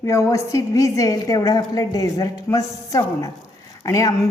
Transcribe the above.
व्यवस्थित भिजेल तेवढं आपलं डेझर्ट मस्त होणार. आणि.